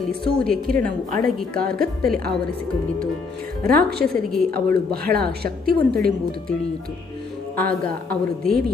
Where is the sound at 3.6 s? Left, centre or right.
Right.